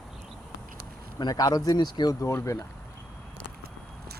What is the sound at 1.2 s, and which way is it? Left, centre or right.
Speech, left.